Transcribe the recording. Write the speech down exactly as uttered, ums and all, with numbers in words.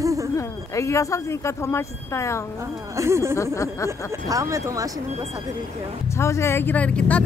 애기가 사주니까 더 맛있어요. 다음에 더 맛있는 거 사드릴게요. 좌우지가 애기랑 이렇게 따뜻.